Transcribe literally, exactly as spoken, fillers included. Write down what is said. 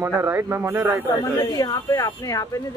On your right, ma'am, on your right, right, right. Tamannaah जी यहाँ पे आपने यहाँ पे नहीं।